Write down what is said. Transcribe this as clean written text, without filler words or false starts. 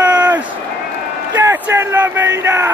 Get in, Lemina!